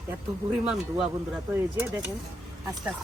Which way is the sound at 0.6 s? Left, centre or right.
Centre.